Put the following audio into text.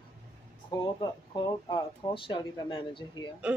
Call Shelly, the manager here.